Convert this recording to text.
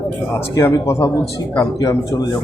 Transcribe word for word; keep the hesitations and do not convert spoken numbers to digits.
আজকে আমি কথা বলছি, কালকে আমি চলে যাব।